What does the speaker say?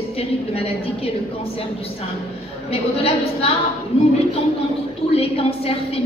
Terrible maladie qui est le cancer du sein. Mais au-delà de cela, nous luttons contre tous les cancers féminins.